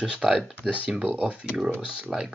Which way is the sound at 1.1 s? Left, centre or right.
Right.